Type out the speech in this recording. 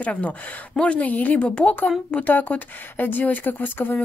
Равно. Можно ей либо боком вот так вот делать, как восковыми.